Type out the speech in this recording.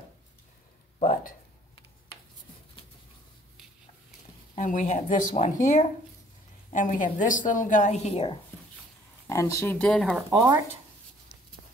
And we have this one here, and we have this little guy here. And she did her art.